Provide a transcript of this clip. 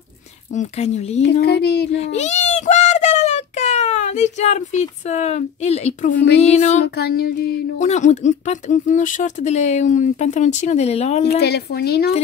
Un cagnolino. Che carino. Ih, guarda la lacca dei Charmfits. Il profumino. Un bellissimo cagnolino. Uno short un pantaloncino delle LOL. Il telefonino.